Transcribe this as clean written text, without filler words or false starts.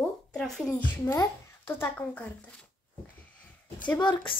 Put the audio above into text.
Trafiliśmy to taką kartę. Cyborg.